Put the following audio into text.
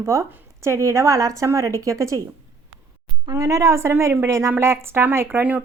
ചെടിയുടെ വളർച്ച മുരടിക്കുകയൊക്കെ ചെയ്യും. അങ്ങനെ ഒരു അവസരം വരുമ്പോഴേ നമ്മൾ എക്സ്ട്രാ മൈക്രോ.